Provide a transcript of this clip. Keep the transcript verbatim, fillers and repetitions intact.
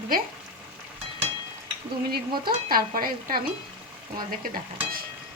দু মিনিট মতো, তারপরে এটা আমি তোমাদেরকে দেখাচ্ছি।